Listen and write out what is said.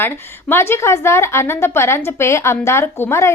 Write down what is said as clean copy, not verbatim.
माजी खासदार आनंद परांजपे, आमदार कुमार.